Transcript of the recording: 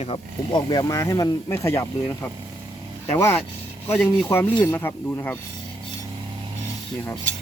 ครับผมออกแบบมาให้มันไม่ขยับเลยนะครับ แต่ว่าก็ยังมีความลื่นนะครับดูนะครับ นี่ครับ